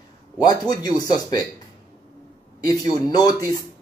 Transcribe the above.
What would you suspect if you noticed